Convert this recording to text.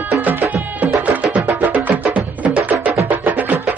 (no speech)